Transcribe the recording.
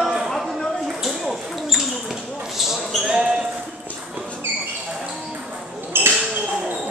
받으면 이 공이 어떻게 오는지 모르겠어요.